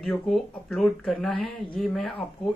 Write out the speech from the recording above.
Video को upload करना है, ये मैं आपको।